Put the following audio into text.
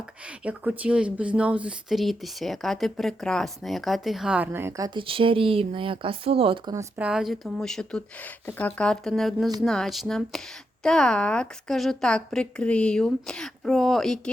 Як хотілося б знов зустрітися, яка ти прекрасна, яка ти гарна, яка ти чарівна, яка солодка насправді, тому що тут така карта неоднозначна. Так, скажу так, прикрию, про які.